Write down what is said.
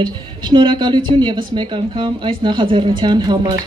Շնորհակալություն եւս մեկ անգամ այս նախաձեռնության համար։